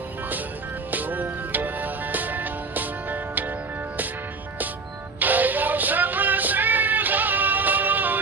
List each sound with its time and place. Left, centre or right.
0.9 s music: right
5.2 s music: right